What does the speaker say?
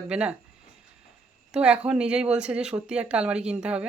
না। তো এখন নিজেই বলছে যে সত্যি একটা আলমারি কিনতে হবে।